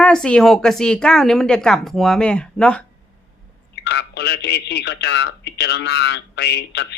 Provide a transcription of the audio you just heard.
546กับ49เนี่ยมันจะกลับหัวแม่เนาะ ครับก็แล้วแต่ FC ก็จะพิจารณาไปตัด